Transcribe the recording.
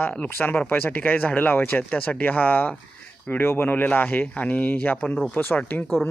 नुकसान भरपाईसाठी काही झाडं लावायची आहेत, त्यासाठी हा व्हिडिओ बनवलेला आहे. आणि हे आपण रोपं सॉर्टिंग करून.